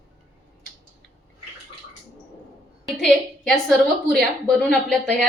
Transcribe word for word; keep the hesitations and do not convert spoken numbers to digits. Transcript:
इथे या सर्व पुऱ्या बनवून आपल्या तयार.